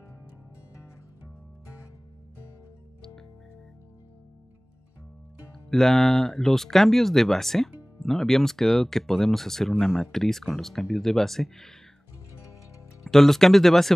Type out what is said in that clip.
Los cambios de base, ¿no? Habíamos quedado que podemos hacer una matriz con los cambios de base. Entonces los cambios de base